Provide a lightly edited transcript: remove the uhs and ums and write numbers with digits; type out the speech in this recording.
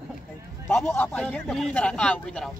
बाबू आप आइए, देखो इधर आओ, इधर आओ।